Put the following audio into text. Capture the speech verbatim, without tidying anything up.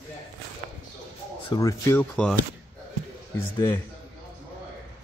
So refill plug is there.